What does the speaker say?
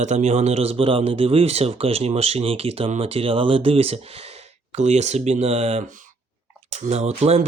Там його не розбирав, не дивився в кожній машині, який там матеріал, але дивився, коли я собі на Outlander.